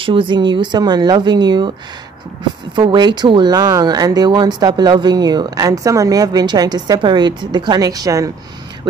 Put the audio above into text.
Choosing you, someone loving you for way too long, and they won't stop loving you. And someone may have been trying to separate the connection.